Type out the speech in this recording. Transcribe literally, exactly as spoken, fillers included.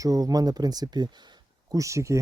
Що в мене, в принципі, кущики.